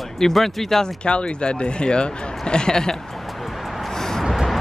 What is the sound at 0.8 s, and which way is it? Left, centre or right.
A man's voice, left.